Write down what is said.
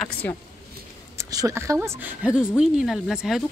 اكسيون. شو الأخوات هادو زوينين البنات، هادو.